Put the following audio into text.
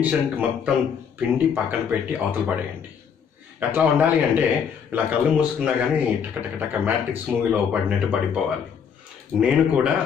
Shirt మొత్తం పిండి పక్కన పెట్టి అవతల పడేయండి. ఎట్లా ఉండాలి అంటే ఇలా కళ్ళు మూసుకున్నా కానీ టక టక టక మ్యాట్రిక్స్ మూవీలో పడినట్టు పడిపోవాలి. నేను కూడా.